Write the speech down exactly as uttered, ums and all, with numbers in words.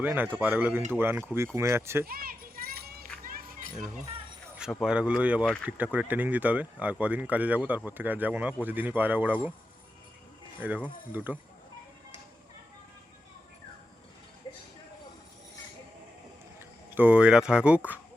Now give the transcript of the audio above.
নয়তো পায়রাগুলো কিন্তু উড়ান খুবই কমে যাচ্ছে। এই দেখো, সব পায়রাগুলোই আবার ঠিকঠাক করে ট্রেনিং দিতে হবে। আর কদিন কাজে যাবো, তারপর থেকে আর যাবো না, প্রতিদিনই পায়রা ওড়াবো। এই দেখো দুটো। তো এরা থাকুক।